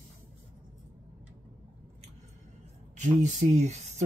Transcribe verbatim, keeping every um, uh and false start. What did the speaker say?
G C.